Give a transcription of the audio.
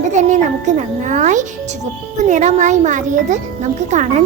തന്നെ നമുക്ക് നന്നായി ചുവപ്പ് നിറമായി മാറിയത് നമുക്ക് കാണാൻ.